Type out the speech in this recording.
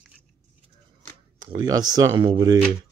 We got something over there.